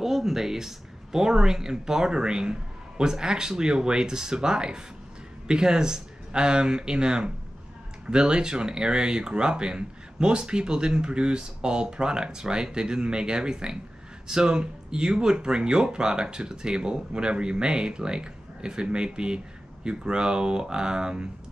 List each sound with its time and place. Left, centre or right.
0.0 s speech: centre